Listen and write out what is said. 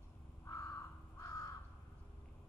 (no speech)